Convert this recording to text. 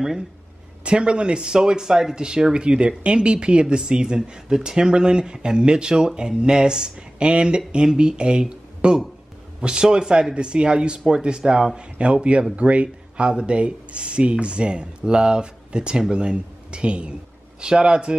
Timberland is so excited to share with you their MVP of the season, the Timberland and Mitchell and Ness and NBA boot. We're so excited to see how you sport this style and hope you have a great holiday season. Love, the Timberland team. Shout out to